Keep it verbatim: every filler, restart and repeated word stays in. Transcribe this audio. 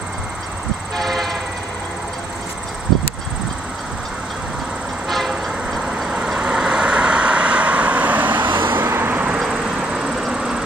(no speech)